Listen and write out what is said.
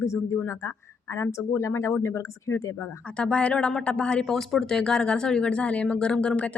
भिजून देऊ नका. आणि आमचं गोल्या माझ्या ओढणीवर कसं खेळते बघा. आता बाहेर एवढा मोठा भारी पाऊस पडतोय, गारगार सगळीकडे झाले, मग गरम गरम काय.